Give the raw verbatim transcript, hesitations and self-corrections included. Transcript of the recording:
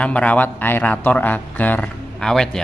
Merawat aerator agar awet ya.